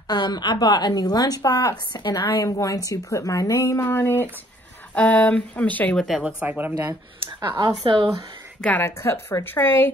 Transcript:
I bought a new lunchbox and I am going to put my name on it. I'm gonna show you what that looks like when I'm done. I also got a cup for Trey.